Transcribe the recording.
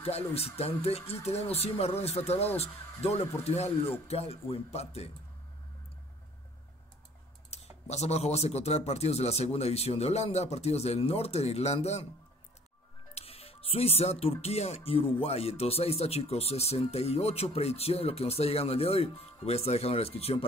Local o visitante, y tenemos cimarrones fracturados, doble oportunidad local o empate. Más abajo vas a encontrar partidos de la segunda división de Holanda, partidos del norte de Irlanda, Suiza, Turquía y Uruguay. Entonces ahí está, chicos, 68 predicciones lo que nos está llegando el día de hoy. Lo voy a estar dejando en la descripción.